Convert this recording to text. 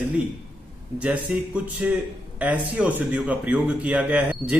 जैसी कुछ ऐसी औषधियों का प्रयोग किया गया है।